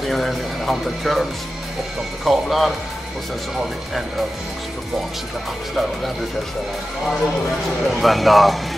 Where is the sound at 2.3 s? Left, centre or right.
Centre.